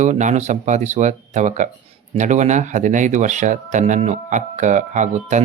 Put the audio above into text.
ನಾನು ಸಂಪಾದಿಸುವ ತವಕ. ನಡುವಣ 15 ವರ್ಷ ತನ್ನನ್ನು ಅಕ್ಕ ಹಾಗೂ.